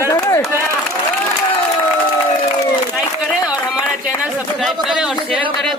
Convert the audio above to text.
Like करें और हमारा चैनल सब्सक्राइब करें और शेयर करें।